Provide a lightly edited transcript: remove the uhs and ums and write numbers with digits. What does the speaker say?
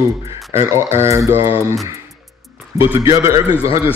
But together everything's